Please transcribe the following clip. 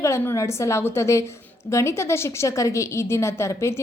ನಡೆಸಲಾಗುತ್ತದೆ. ಗಣಿತದ ಶಿಕ್ಷಕರಿಗೆ ಈ ದಿನ ತರಬೇತಿ.